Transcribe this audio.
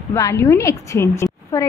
Value in exchange. For